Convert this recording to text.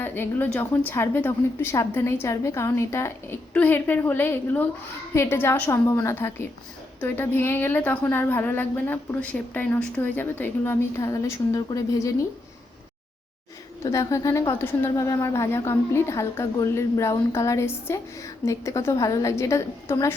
এগুলো যখন ছাড়বে তখন একটু সাবধানেই ছাড়বে, কারণ এটা একটু হেরফের হলে এগুলো ফেটে যাওয়ার সম্ভাবনা থাকে। তো এটা ভেঙে গেলে তখন আর ভালো লাগবে না, পুরো শেপটাই নষ্ট হয়ে যাবে। তো এগুলো আমি তাহলে সুন্দর করে ভেজে নিই। তো দেখো এখানে কত সুন্দরভাবে আমার ভাজা কমপ্লিট, হালকা golden brown colour এসছে, দেখতে কত ভালো লাগছে। এটা তোমরা।